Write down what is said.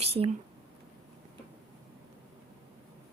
Всім.